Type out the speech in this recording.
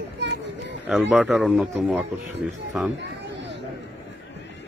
অ্যালবার্টার অন্যতম আকর্ষণীয় স্থান।